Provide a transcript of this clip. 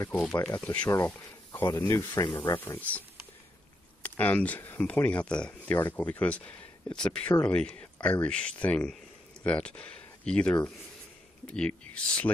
Article by Ethna Shortall called A New Frame of Reference. And I'm pointing out the article because it's a purely Irish thing that either you slay